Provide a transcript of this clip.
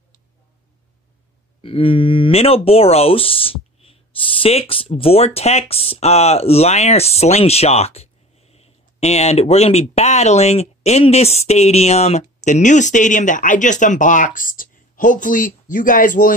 Minoboros 6 Vortex Liner Slingshock. And we're going to be battling in this stadium, the new stadium that I just unboxed. Hopefully, you guys will